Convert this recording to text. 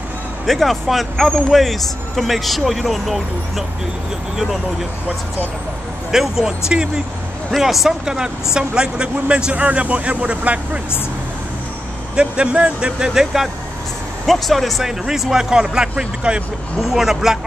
They gotta find other ways to make sure you don't know you don't know what you're talking about. They will go on TV, bring out some kind of, some like we mentioned earlier about Edward the Black Prince. The man, they got books out there saying the reason why I call it Black Prince because we were on a black.